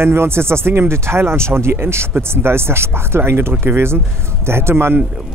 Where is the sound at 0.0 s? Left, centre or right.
Right.